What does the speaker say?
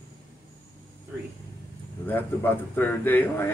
3. After about the third day, oh,